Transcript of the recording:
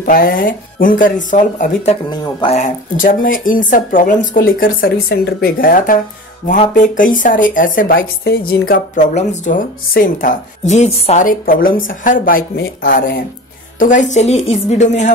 पाए हैं, उनका रिसॉल्व अभी तक नहीं हो पाया है। जब मैं इन सब प्रॉब्लम्स को लेकर सर्विस सेंटर पे गया था, वहां पे कई सारे ऐसे बाइक्स थे जिनका प्रॉब्लम्स जो सेम था। ये सारे प्रॉब्लम्स हर बाइक में आ रहे हैं। तो गाइस चलिए इस वीडियो में हम